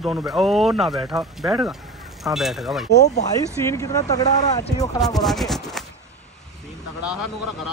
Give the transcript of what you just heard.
दोनों ओ ना बैठा, बैठेगा, हाँ बैठेगा भाई। ओ भाई सीन कितना तगड़ा आ रहा है। अच्छा ये खराब हो रहा है। सीन तगड़ा है, नुकरा।